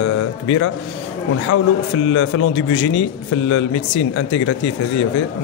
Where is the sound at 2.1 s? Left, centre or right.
Left.